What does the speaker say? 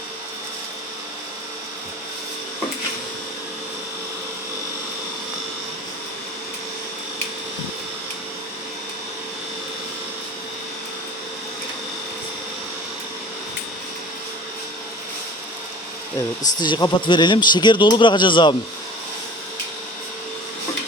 Evet, ısıtıcıyı kapat verelim. Şeker dolu bırakacağız abim.